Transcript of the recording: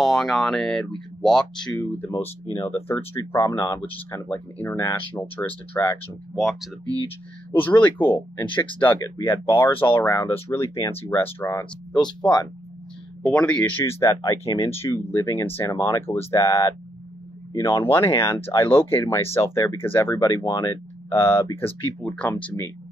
On it. We could walk to the most, you know, the 3rd Street Promenade, which is kind of like an international tourist attraction. We could walk to the beach. It was really cool, and chicks dug it. We had bars all around us, really fancy restaurants. It was fun. But one of the issues that I came into living in Santa Monica was that, you know, on one hand, I located myself there because everybody wanted, because people would come to me.